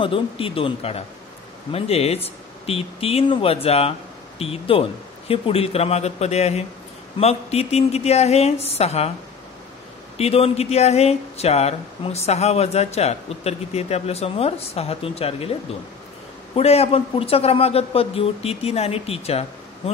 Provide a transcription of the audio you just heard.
मधून T2 काढा, म्हणजेच T3 वजा T2 हे पुढील क्रमागत पदे आहे. मग T3 किती आहे? 6. T2 किती आहे? 4. मग 6 वजा 4, उत्तर किती येते आपल्यासमोर? 6तून 4 गेले 2. पुढे आपण पुढचं क्रमागत पद घेऊ, T3 आणि T4. म्हणून.